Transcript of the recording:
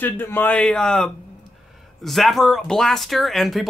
My Zapper Blaster, and people